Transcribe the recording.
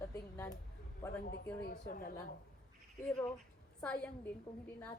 Tingnan, parang decoration na lang. Pero sayang din kung hindi natin.